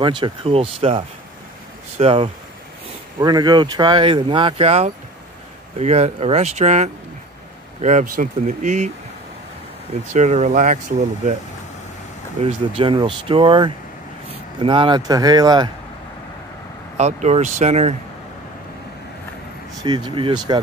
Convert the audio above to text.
Bunch of cool stuff. So we're gonna go try the knockout. We got a restaurant, grab something to eat, and sort of relax a little bit. There's the general store, the Nantahala Outdoor Center. See, we just got